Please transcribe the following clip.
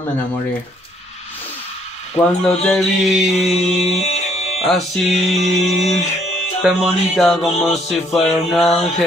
Me enamoré. Cuando te vi así, tan bonita como si fuera un ángel.